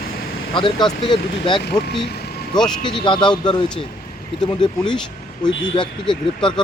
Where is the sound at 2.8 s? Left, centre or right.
Centre.